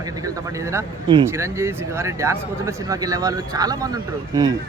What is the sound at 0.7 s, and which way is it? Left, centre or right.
Speech, centre.